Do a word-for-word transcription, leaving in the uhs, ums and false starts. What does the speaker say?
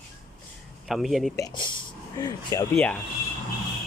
ทำเฮียนี่แตก เสียเบี้ย